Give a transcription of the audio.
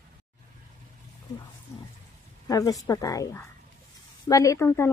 Harvest pa tayo. Bali itong tanim.